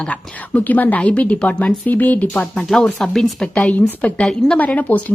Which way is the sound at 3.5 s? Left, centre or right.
Left.